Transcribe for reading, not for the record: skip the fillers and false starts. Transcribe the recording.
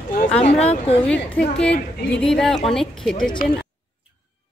আমরা কোভিড থেকে দিদিরা অনেক খেটেছেন।